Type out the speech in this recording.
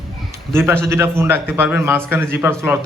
দুই পাশে দুইটা ফোন রাখতে পারবেন, মাঝখানে জিপার স্লট।